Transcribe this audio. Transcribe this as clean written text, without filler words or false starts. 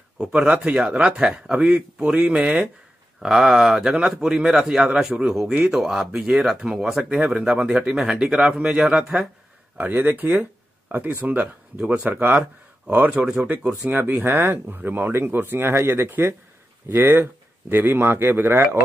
ऊपर रथ है। अभी पुरी में जगन्नाथपुरी में रथ यात्रा शुरू होगी तो आप भी ये रथ मंगवा सकते हैं। वृंदावन हट्टी में हैंडीक्राफ्ट में यह रथ है। और ये देखिए अति सुंदर जुगल सरकार और छोटी छोटी कुर्सियां भी हैं, रिमाउंडिंग कुर्सियां हैं। ये देखिए ये देवी माँ के विग्रह।